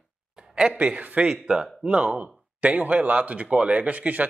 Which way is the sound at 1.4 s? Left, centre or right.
Centre.